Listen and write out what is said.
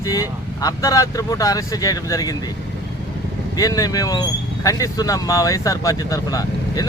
అర్ధరాత్రి పూట అరెస్ట్ చేయడం జరిగింది. దీన్ని మేము ఖండిస్తున్నాం మా వైఎస్ఆర్ పార్టీ తరఫున.